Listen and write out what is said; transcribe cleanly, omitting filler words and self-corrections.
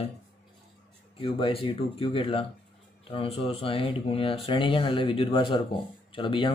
Q by C2. Q કેટલા? 360 ગુણ્યા, શ્રેણી છે ને એટલે વિદ્યુત ભાર સરખો. ચલો, બીજાનું.